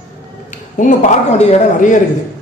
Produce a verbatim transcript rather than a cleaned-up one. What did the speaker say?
இன்னும் பார்க்க வேண்டிய இடம் நிறைய இருக்குது.